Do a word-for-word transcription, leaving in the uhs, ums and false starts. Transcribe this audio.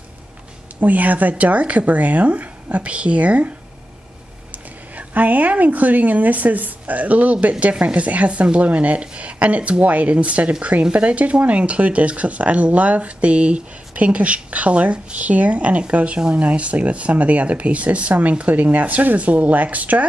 We have a darker brown up here. I am including, and this is a little bit different because it has some blue in it, and it's white instead of cream, but I did want to include this because I love the pinkish color here, and it goes really nicely with some of the other pieces, so I'm including that sort of as a little extra.